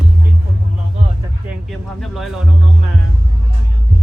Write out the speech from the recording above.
เต็นท์คนของเราก็จัดแจงเตรียมความเรียบร้อยรอน้องๆมา